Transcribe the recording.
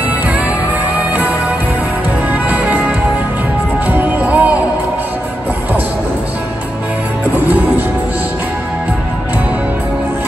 The poor hearts, the hustlers, and the losers.